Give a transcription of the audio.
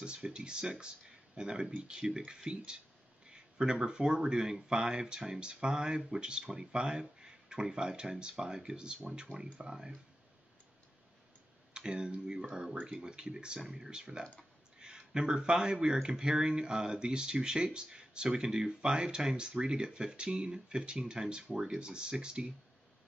Us 56, and that would be cubic feet. For number 4, we're doing 5 times 5, which is 25. 25 times 5 gives us 125. And we are working with cubic centimeters for that. Number 5, we are comparing these two shapes. So we can do 5 times 3 to get 15. 15 times 4 gives us 60.